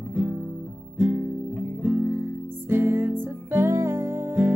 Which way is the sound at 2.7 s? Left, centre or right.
Right.